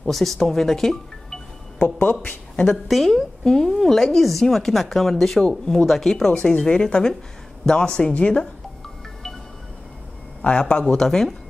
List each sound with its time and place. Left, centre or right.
0.1 s speech: centre
2.2 s speech: centre
2.7 s a woman's voice: centre
6.3 s a woman's voice: left
10.4 s a woman's voice: left